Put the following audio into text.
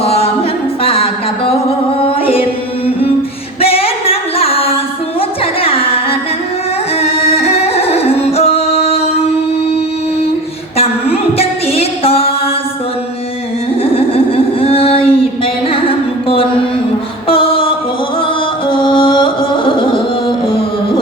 เมืองฟ้ากะบ่เห็น เว้นนางลาสุชาดานางองค์ กำจะติดต่อสน ไปน้ำกล โอ้โอ้โอ้โอ้